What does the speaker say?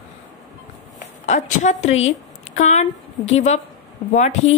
A Kshatriya can't give up what he